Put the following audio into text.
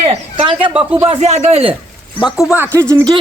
કારણ કે બકુબા છે આગળ. બકુબા આખી જિંદગી.